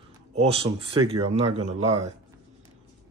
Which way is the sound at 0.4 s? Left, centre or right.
Centre.